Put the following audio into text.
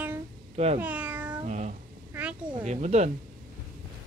12. 12. Oo. 13. Lagay mo doon.